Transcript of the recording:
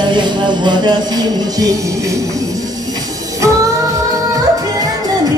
了我的心情。不变的。